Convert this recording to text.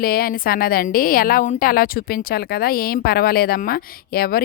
అని అన్నదండి. ఎలా ఉంటే అలా చూపించాలి కదా, ఏం పర్వాలేదమ్మా, ఎవరు.